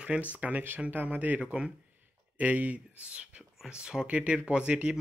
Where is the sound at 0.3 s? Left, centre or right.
Right.